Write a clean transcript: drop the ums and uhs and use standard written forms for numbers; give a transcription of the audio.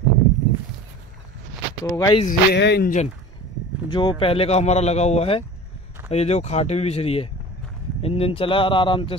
तो गाइज ये है इंजन जो पहले का हमारा लगा हुआ है, और ये जो खाट भी बिछ रही है, इंजन चला और आराम से।